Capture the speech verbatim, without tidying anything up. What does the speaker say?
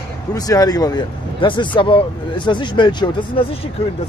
Du bist die Heilige Maria. Das ist aber, ist das nicht Melchior? Das sind das nicht die Könige. Das